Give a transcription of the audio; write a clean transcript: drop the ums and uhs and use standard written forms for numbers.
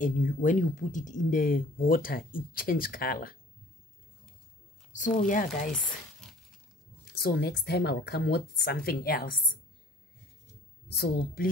And when you put it in the water, it change color. So yeah, guys, so next time I will come with something else. So please.